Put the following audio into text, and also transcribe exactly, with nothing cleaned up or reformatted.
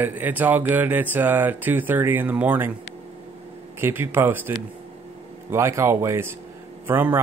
It's all good. It's uh, two thirty in the morning. Keep you posted. Like always, from